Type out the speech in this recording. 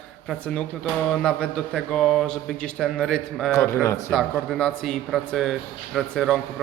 Pracy nóg, no to nawet do tego, żeby gdzieś ten rytm Koordynacji. Tak, koordynacji i pracy rąk po